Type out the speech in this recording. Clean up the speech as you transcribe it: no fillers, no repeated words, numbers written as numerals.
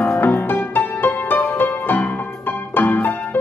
(no speech)